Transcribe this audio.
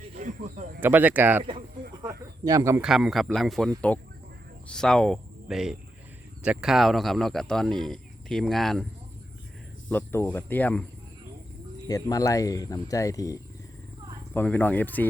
กับบรรยากาศ ยามค่ำๆครับหลังฝนตก เศร้าได้ จักข้าวเนาะครับเนาะกับตอนนี้ทีมงาน รถตู้ก็เตรียม เฮ็ดมาไล่น้ำใจที่ พ่อแม่พี่น้อง FC